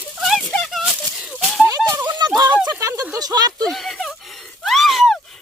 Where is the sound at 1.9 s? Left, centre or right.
Right.